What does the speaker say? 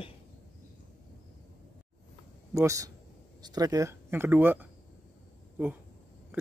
Bos, strike ya, yang kedua. Tuh.